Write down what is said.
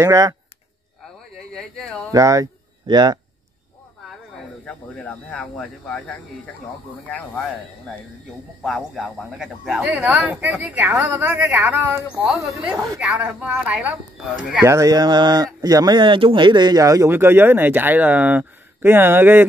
Ra. Vậy chứ. Rồi, dạ. Đường sáng bự này làm thấy không rồi, chứ ba sáng gì sáng nhỏ tôi nó ngán rồi phải rồi. Cái này ví dụ múc 3 4 gạo bằng nó cái chục gạo. Chứ nữa, cái gạo đó, cái gạo nó bỏ vào cái clip cái gạo này mau đầy lắm. Dạ thì giờ mấy chú nghĩ đi, giờ ví dụ như cơ giới này chạy là cái.